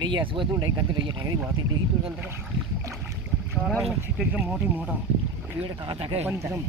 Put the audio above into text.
ये सुबह तू नहीं गंदे रही है, ठहरी बहुत ही देखी पेड़ गंदे। मच्छी तो एकदम मोटी मोटा। पेड़ कहाँ तक है?